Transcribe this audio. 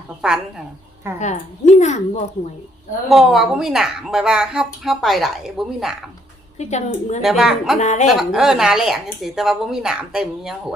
ฝันค่ะ ค่ะ ค่ะ มีน้ำบ่ห่วย บ่ว่าบ่มีน้ำแบบว่าเฮาไปได้บ่มีน้ำ คือจังเหมือน แบบว่ามัน นาแล้ง แต่ว่าเออนาแล้งจังซี่แต่ว่าบ่มีน้ำเต็มอิหยังหว